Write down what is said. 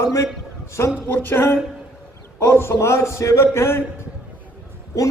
धार्मिक संत पुरुष हैं और समाज सेवक हैं।